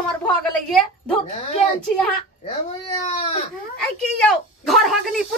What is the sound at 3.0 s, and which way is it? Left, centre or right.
Baby cry, left.